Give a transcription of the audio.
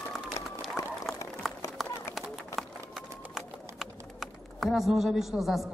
Teraz może być to zaskoczenie.